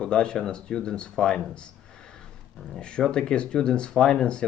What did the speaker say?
Подача на Students Finance. Що таке Students Finance?